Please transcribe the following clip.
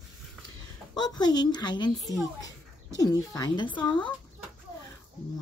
While playing hide and seek. Can you find us all?